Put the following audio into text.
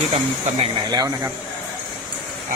ที่ตำแหน่งไหนแล้วนะครับ